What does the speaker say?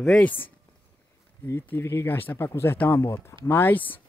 Vez e tive que gastar para consertar uma moto. Mas